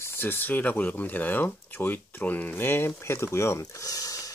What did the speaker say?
X3라고 읽으면 되나요? 조이트론의 패드고요.